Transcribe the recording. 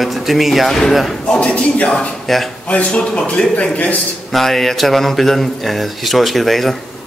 Det er min jakke, det der. Åh, det er din jakke? Ja. Og jeg troede, du var glemt af en gæst. Nej, jeg tager bare nogle billeder af den historiske elevator.